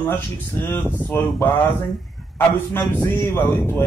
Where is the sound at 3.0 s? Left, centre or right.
Left.